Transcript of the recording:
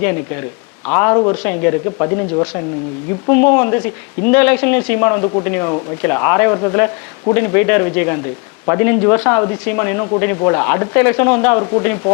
நிற்காரு. 6 வருஷம் எங்கே இருக்குது, 15 வருஷம் இப்பவும் வந்து இந்த எலெக்ஷன்லையும் சீமான் வந்து கூட்டணி வைக்கல. 6 வருஷத்தில் கூட்டணி போயிட்டார் விஜயகாந்த். 15 வருஷம் ஆகுது, சீமான் இன்னும் கூட்டணி போகல. அடுத்த எலெக்ஷனும் வந்து அவர் கூட்டணி.